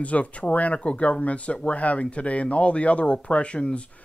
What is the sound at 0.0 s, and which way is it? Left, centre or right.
Speech, left.